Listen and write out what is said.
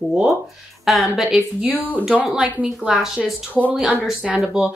Cool. But if you don't like mink lashes, totally understandable.